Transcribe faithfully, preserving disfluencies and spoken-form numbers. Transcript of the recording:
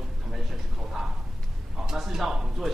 Convention 去 call 它。好，那事实上我们做。